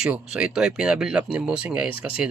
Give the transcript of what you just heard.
So ito ay pinabuild up ni Bossing guys kasi.